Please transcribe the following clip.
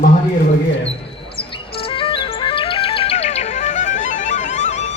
ಮಹನೀಯರ ಬಗ್ಗೆ.